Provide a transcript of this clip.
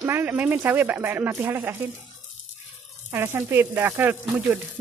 Mimin sawi ما في halas ahlin. Alasan fi dakal mujud.